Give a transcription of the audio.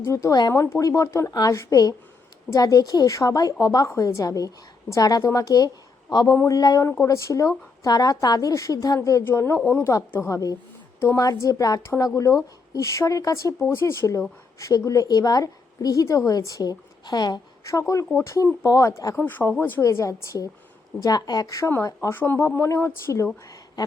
দ্রুত এমন পরিবর্তন আসবে যা দেখে সবাই অবাক হয়ে যাবে। যারা তোমাকে অবমূল্যায়ন করেছিল তারা তাদের সিদ্ধান্তের জন্য অনুতপ্ত হবে। তোমার যে প্রার্থনাগুলো ঈশ্বরের কাছে পৌঁছেছিল সেগুলো এবার গৃহীত হয়েছে। হ্যাঁ, সকল কঠিন পথ এখন সহজ হয়ে যাচ্ছে, যা একসময় অসম্ভব মনে হচ্ছিল।